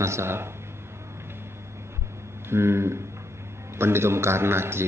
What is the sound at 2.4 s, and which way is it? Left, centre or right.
A man's voice, right.